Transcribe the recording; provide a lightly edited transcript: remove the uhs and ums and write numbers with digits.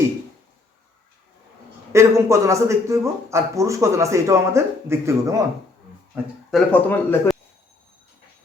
এরকম কজন আছে দেখতে হইব, আর পুরুষ কজন আছে এটাও আমাদের দেখতে হইব, কেমন? আচ্ছা, তাহলে প্রথমে লেখো।